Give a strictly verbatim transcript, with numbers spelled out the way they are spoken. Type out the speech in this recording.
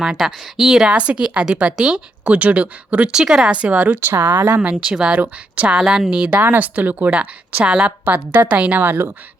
ఈ రాశికి అధిపతి కుజుడు. వృశ్చిక రాశి వారు చాలా మంచివారు, చాలా నిదానస్తులు కూడా, చాలా పద్ధతైన వాళ్ళు.